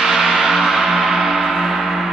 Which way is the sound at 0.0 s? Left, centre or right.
Centre.